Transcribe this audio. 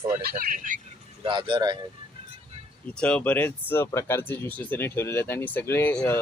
वाढीसाठी गाजर आहे. इथं बरेच प्रकारचे ज्युसेस त्यांनी ठेवलेले आहेत आणि सगळे.